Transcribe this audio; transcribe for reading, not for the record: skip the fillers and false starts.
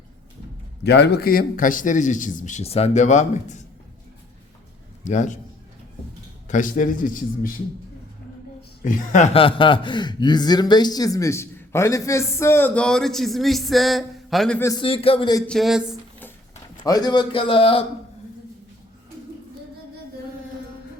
Gel bakayım kaç derece çizmişsin? Sen devam et. Gel. Kaç derece çizmişsin? 125 çizmiş. Hanife Su doğru çizmişse Hanife Su'yu kabul edeceğiz. Hadi bakalım.